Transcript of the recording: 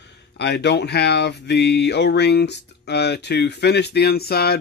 I don't have the O-rings to finish the inside.